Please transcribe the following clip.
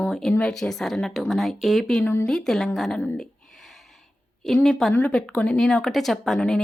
Invite చేశారన్నట్టు మన AP నుండి, తెలంగాణ నుండి. ఇన్ని పనులు పెట్టుకొని నేను ఒకటే చెప్పాను. నేను.